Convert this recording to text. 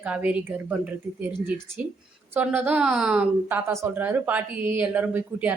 காவேரி கர்ப்பன்றது தெரிஞ்சிடுச்சு. சொன்னதும் தாத்தா சொல்கிறாரு, பாட்டி எல்லோரும் போய் கூட்டி.